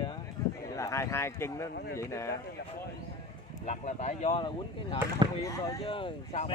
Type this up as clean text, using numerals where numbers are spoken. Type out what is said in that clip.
Nghĩa là hai hai chân nó như vậy nè. Lật là tại do là quýnh cái nền nó không im thôi chứ sao.